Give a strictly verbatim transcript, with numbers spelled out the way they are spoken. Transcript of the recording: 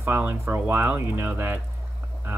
Following for a while, you know that.